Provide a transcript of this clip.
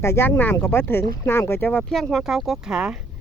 กะย่างน้ำก็บ่ถึงน้ำก็จะว่าเพียงหัวเข่ากกขา